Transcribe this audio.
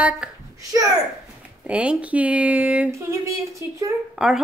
Sure. Thank you. Can you be a teacher? Our